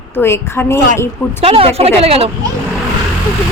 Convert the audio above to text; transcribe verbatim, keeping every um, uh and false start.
তো এখানে এই পুচকিটাকে চলো, সবাই চলে গেল।